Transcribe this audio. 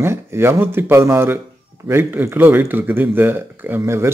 216 kilo weight இருக்குது இந்த.